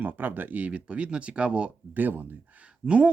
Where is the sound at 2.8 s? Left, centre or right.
Right.